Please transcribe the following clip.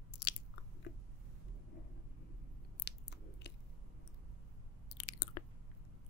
(no speech)